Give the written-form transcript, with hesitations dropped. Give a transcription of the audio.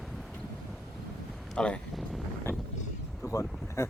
อะไร ทุกคน